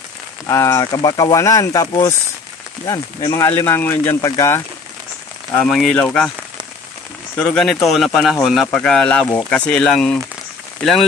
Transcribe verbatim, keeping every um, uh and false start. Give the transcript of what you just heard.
Ah, kabakawanan. Tapos, yan, may mga alimango yun dyan pagka ah, mangilaw ka. Pero ganito na panahon, napakalabo kasi ilang ilang.